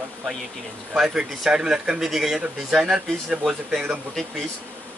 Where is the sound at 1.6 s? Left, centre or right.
Right.